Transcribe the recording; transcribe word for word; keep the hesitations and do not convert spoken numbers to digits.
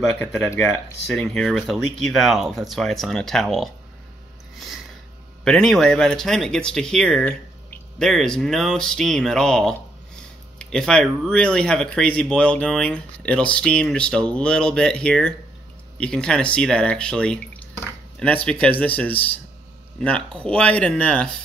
Bucket that I've got sitting here with a leaky valve. That's why it's on a towel. But anyway, by the time it gets to here, there is no steam at all. If I really have a crazy boil going, it'll steam just a little bit here. You can kind of see that actually. And that's because this is not quite enough.